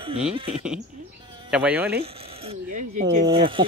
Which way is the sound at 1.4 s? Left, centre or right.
Centre.